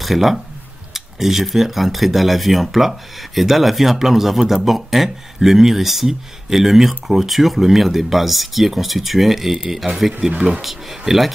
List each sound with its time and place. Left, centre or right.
0.0 s speech: centre
10.3 s speech: right
10.6 s speech: centre